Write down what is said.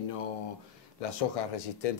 Las hojas resistentes.